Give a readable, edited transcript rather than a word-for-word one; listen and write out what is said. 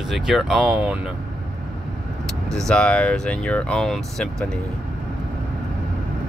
Your own desires and your own symphony.